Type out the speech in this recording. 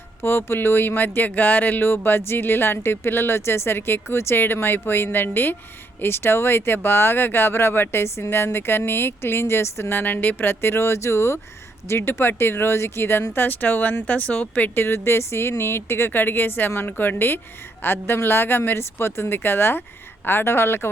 పోపులు, ఈ మధ్య గారెలు, బజ్జీలు ఇలాంటివి పిల్లలు వచ్చేసరికి ఎక్కువ చేయడం అయిపోయిందండి. ఈ స్టవ్ అయితే బాగా గాబరా పట్టేసింది, అందుకని క్లీన్ చేస్తున్నానండి. ప్రతిరోజు జిడ్డు పట్టిన రోజుకి ఇదంతా స్టవ్ అంతా సోప్ పెట్టి రుద్దేసి నీట్గా కడిగేసామనుకోండి, అద్దంలాగా మెరిసిపోతుంది కదా. ఆడవాళ్ళకి.